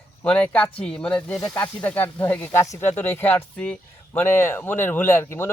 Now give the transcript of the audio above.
মানে কাঁচি, মানে যেটা কাঁচিটা কাটতে হয় কি, কাঁচিটা তো রেখে আসছি মানে মনের ভুলে আর কি। মনে।